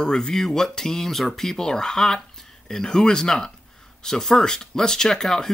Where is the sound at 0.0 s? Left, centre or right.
Centre.